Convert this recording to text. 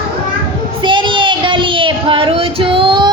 શેરીએ ગલીએ ફરું છું.